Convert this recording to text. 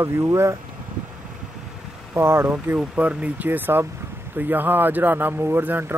View है, पहाड़ों के ऊपर नीचे सब। तो यहाँ आज राना मूवर्स एंड।